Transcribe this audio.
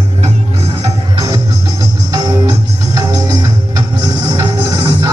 (no speech)